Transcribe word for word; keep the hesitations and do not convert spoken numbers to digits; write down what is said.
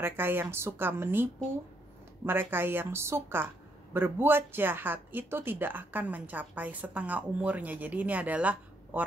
Mereka yang suka menipu, mereka yang suka berbuat jahat itu tidak akan mencapai setengah umurnya. Jadi ini adalah